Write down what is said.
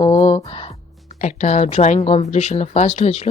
ও একটা ড্রয়িং কম্পিটিশনে ফার্স্ট হয়েছিল।